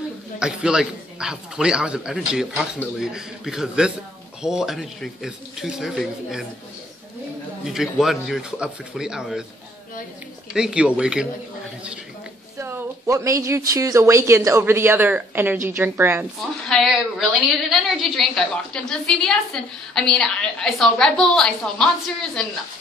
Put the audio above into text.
I feel like I have 20 hours of energy approximately because this whole energy drink is 2 servings and you drink one, you're up for 20 hours. Thank you, Awaken Energy Drink. So, what made you choose Awakened over the other energy drink brands? Well, I really needed an energy drink. I walked into CVS and I saw Red Bull, I saw Monsters, and